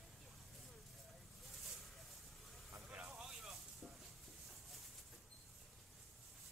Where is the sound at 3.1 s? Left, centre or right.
Centre.